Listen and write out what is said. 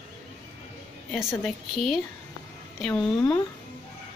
Essa daqui é uma.